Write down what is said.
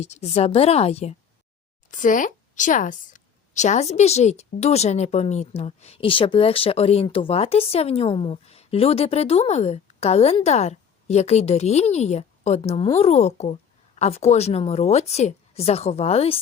Забирає. Це час. Час біжить дуже непомітно, і щоб легше орієнтуватися в ньому, люди придумали календар, який дорівнює одному року, а в кожному році заховались.